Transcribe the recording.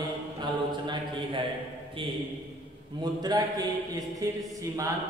आलोचना की है कि मुद्रा के स्थिर सीमांत।